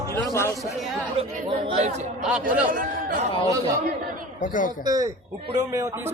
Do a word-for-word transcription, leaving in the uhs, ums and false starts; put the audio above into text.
Okay okay. ఇప్పుడు మేము.